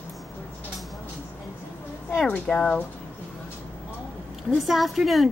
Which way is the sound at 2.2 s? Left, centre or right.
Left.